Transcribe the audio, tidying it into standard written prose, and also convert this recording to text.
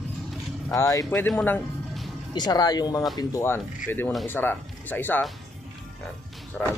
Ay pwede mo nang isara yung mga pintuan. Pwede mo nang isara. Isa-isa. Yan. Sarado.